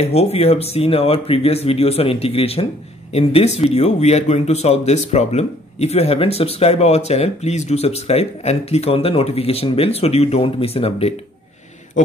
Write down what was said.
I hope you have seen our previous videos on integration. In this video, we are going to solve this problem. If you haven't subscribed our channel, please do subscribe and click on the notification bell so you don't miss an update.